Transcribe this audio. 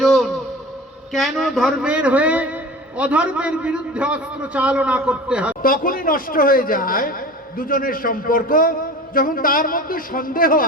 কেন ধর্মের হয়ে অধর্মের বিরুদ্ধে অস্ত্র চালনা করতে হয়? তখনই নষ্ট হয়ে যায় দুজনের সম্পর্ক যখন তার মধ্যে সন্দেহ।